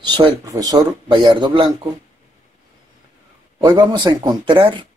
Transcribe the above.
Soy el profesor Bayardo Blanco. Hoy vamos a encontrar